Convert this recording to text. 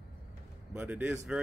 But it is very